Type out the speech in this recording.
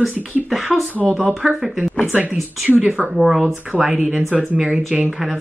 To keep the household all perfect, and it's like these two different worlds colliding, and so it's Mary Jane kind of